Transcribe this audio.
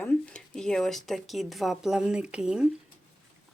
Є ось такі два плавники.